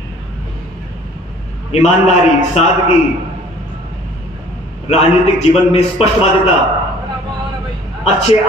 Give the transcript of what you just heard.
ईमानदारी, सादगी, राजनीतिक जीवन में स्पष्टवादिता, अच्छे।